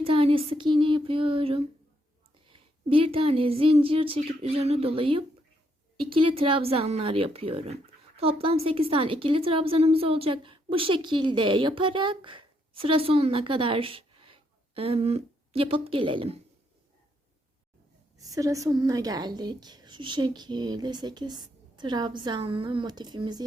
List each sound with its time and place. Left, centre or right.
0.0 s a woman's voice: right
18.2 s speech: centre